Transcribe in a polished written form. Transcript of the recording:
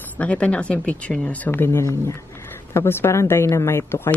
Nakita niya kasi yung picture niya, so binili niya. Tapos parang dynamite to.